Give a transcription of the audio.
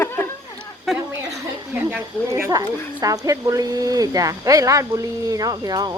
ย่างแม่ ย่างกุ้งย่างกุ้ง สาวเพชรบุรีจ้ะเอ้ยราชบุรีเนาะพี่น้อง